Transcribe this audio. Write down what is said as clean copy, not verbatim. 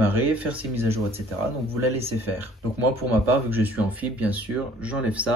Faire ses mises à jour, etc. Donc vous la laissez faire. Donc moi pour ma part, vu que je suis en fibre, bien sûr, j'enlève ça.